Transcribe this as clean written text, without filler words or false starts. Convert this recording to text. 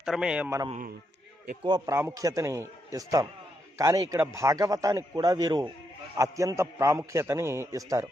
మాత్రమే మనం ఎక్కువ ప్రాముఖ్యతని ఇస్తాం. కానీ ఇక్కడ భాగవతానికి కూడా వీరు అత్యంత ప్రాముఖ్యతని ఇస్తారు.